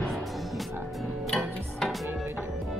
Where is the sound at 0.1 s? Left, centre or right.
Centre.